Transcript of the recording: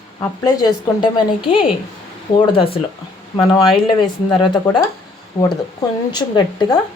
Apply చేసుకుంటే మనకి ఊడదు అసలు. మనం ఆయిల్లో వేసిన తర్వాత కూడా ఊడదు, కొంచెం గట్టిగా.